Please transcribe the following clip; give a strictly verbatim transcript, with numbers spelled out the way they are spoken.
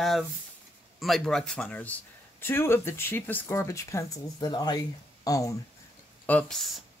Have my Brutfuners. Two of the cheapest garbage pencils that I own. Oops.